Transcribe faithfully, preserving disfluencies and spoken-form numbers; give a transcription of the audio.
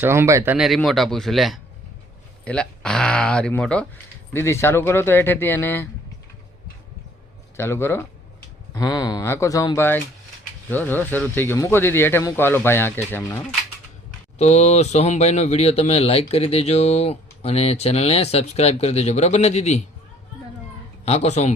સોહમભાઈ, તને રિમોટ આપું છું, લે. એટલે હા, રિમોટ હો. દીદી, ચાલુ કરો તો હેઠેથી એને ચાલુ કરો. હા, હાકો સોહમભાઈ. જો જો, શરૂ થઈ ગયો. મૂકો દીદી, હેઠે મૂકો. હાલો, ભાઈ હાકે છે હમણાં. તો સોહમભાઈનો વિડીયો તમે લાઈક કરી દેજો અને ચેનલને સબસ્ક્રાઈબ કરી દેજો, બરાબર ને દીદી? હાકો સોહમ.